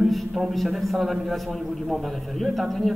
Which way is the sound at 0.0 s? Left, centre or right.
Centre.